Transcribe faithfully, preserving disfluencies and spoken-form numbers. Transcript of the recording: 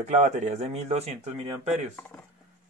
La batería es de mil doscientos miliamperios.